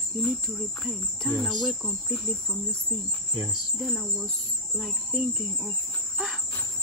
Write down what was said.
You need to repent, turn away completely from your sin. Yes. Then I was like thinking of,